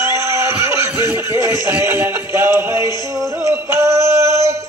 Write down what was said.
झिल्के साइला जाऊ है सुरुकाई।